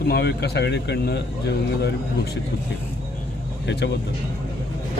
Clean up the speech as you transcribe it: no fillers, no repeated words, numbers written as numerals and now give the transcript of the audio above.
महाविकास आघाडीकडनं जे उमेदवारी घोषित होते त्याच्याबद्दल.